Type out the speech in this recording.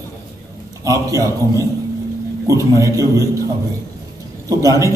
आपकी आंखों में कुछ महके हुए ख्वाब है। तो गाने।